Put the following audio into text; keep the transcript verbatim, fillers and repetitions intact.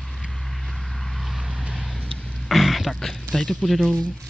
Tak, tady to půjde dolů.